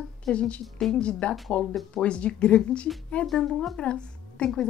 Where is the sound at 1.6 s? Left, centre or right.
Centre.